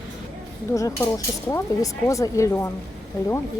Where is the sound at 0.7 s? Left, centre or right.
Centre.